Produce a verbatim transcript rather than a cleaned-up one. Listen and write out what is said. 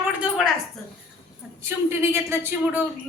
धोबड असतं. चिमटीने घेतलं चिमडू.